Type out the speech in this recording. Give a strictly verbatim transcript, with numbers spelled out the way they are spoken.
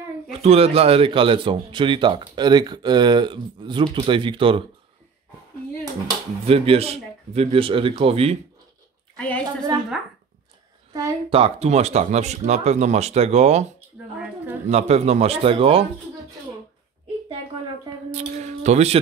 Które dla Eryka lecą. Czyli tak, Eryk, e, zrób tutaj, Wiktor, wybierz, wybierz Erykowi. A jajca są dwa? Ten. Tak, tu masz tak, na, na pewno masz tego. Dobra, to... Na pewno masz tego. I tego na pewno. To wyście.